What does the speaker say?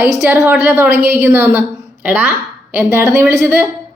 5 star ഹോട്ടലാണ് തുടങ്ങിയിരിക്കുന്നതെന്ന്. എടാ, എന്താണ് നീ വിളിച്ചത്?